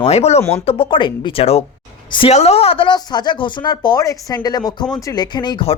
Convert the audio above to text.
নয় বলেও মন্তব্য করেন বিচারক। শিয়ালদহ আদালত সাজা ঘোষণার পর এক স্যান্ডেলে মুখ্যমন্ত্রী লেখেন, এই